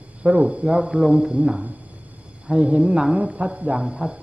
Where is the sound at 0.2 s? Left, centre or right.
Right.